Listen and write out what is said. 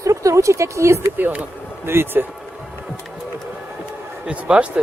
Інструктор учить, як їздити воно. Дивіться. Дивіться, бачите?